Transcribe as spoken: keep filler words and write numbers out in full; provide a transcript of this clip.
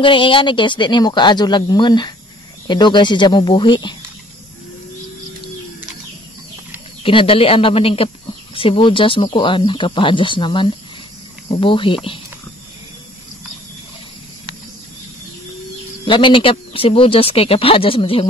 Ganing ingani guys, di nimo kaadyo lagmon. Kay dugay si mo buhi. Kinadalian raman ning kap sibuyas mo kuan, kapajas naman mubuhi. Lami ning kap sibuyas kay kapajas mo.